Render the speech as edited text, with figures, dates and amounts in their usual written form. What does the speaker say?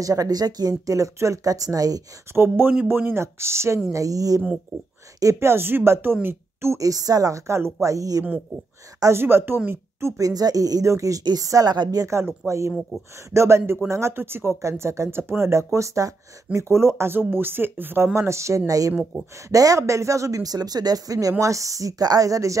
Déjà ki intellectuel kati na ye, parce que boni boni na chaîne na ye moko, et puis azwi bato mitu esalaka kaka lokwa ye moko, azwi bato mitu mpenza donc esalaka bien kaka lokwa ye moko. Donc bandeko na nga, totika kokanisa-kanisa mpona Dacosta. Mikolo azobose vraiment na chaîne na ye moko. D'ailleurs Bellevue azobimisela biso d'ailleurs film ya mwa sika awa eza déjà.